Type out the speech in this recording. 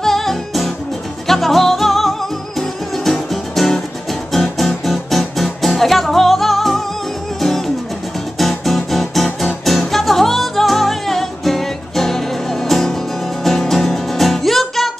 Got to hold on. I got to hold on. Got to hold on, yeah, yeah, yeah. You got